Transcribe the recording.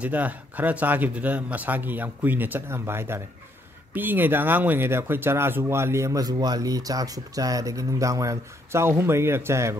ꯁꯤꯗ ꯈꯔ ꯆꯥꯈꯤꯕꯗꯨꯗ ꯃꯁꯥꯒꯤ ꯌꯥꯝ ꯀꯨꯏꯅ ꯆꯠ ꯉꯝꯕ ꯍꯥꯏꯇꯥꯔꯦ꯫ ꯄꯤꯛꯏꯉꯩꯗ, ꯑꯉꯥꯡ ꯑꯣꯏꯔꯤꯉꯩꯗ ꯑꯩꯈꯣꯏ ꯆꯔꯥꯁꯨ ꯋꯥꯠꯂꯤ, ꯑꯃꯁꯨ ꯋꯥꯠꯂꯤ, ꯆꯥꯛꯁꯨ ꯆꯥꯏ, ꯑꯗꯒꯤ ꯅꯨꯡꯗꯥꯡ ꯋꯥꯏꯔꯝ ꯆꯥꯛ ꯑꯍꯨꯝ ꯃꯔꯤꯔꯛ ꯆꯥꯏꯌꯦꯕ꯫